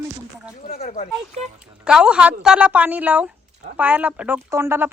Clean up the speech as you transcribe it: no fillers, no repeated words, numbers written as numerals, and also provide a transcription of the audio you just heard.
काऊ, हाताला पाणी लाव, पायाला, तोंडाला.